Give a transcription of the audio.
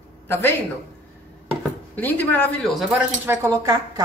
Tá vendo? Lindo e maravilhoso. Agora a gente vai colocar a